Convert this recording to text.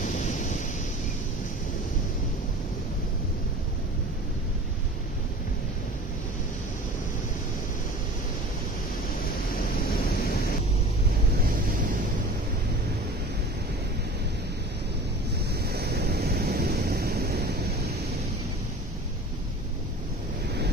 (no speech)